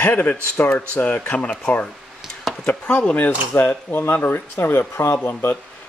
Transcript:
Head of it starts coming apart. But the problem is that, well, it's not really a problem, but